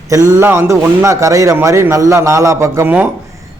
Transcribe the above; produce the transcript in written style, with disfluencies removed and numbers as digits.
எல்லாம் வந்து ஒன்றா கரையிற மாதிரி நல்லா நாலா பக்கமும்.